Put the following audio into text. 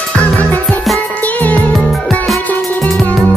All my friends say fuck you, but I can't even help.